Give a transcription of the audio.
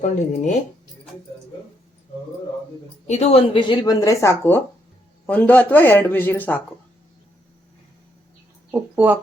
ಕೊಂಡಿದ್ದೀನಿ. ಇದು ಒಂದು ವಿಜಿಲ್ ಬಂದರೆ ಸಾಕು, ಒಂದು ಅಥವಾ ಎರಡು ವಿಜಿಲ್ ಸಾಕು. ಉಪ್ಪು.